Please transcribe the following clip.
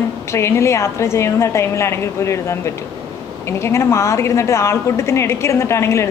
ട്രെയിനിൽ യാത്ര ചെയ്യുന്ന ടൈമിലാണെങ്കിൽ പോലും എഴുതാൻ പറ്റും. എനിക്കങ്ങനെ മാറിയിരുന്നിട്ട് ആൾക്കൂട്ടത്തിന് ഇടയ്ക്കിരുന്നിട്ടാണെങ്കിലും.